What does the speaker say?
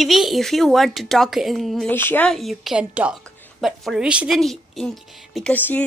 If you want to talk in Malaysia, you can talk. But for Rishidin, because he